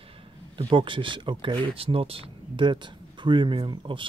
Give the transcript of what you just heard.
The box is okay, it's not that premium of